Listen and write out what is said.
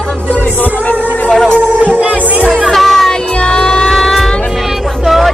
Sayang. So.